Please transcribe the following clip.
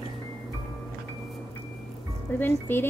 We've been feeding.